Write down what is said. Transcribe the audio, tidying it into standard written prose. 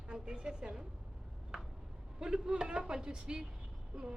అంత వేసేసాను. పులుపులో కొంచెం స్వీట్.